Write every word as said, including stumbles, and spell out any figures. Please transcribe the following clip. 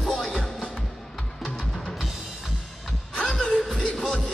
For you. How many people